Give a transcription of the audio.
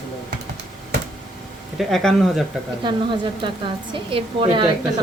এটা 51,000 টাকা। 51,000 টাকা আছে। এরপরে আরেকটা।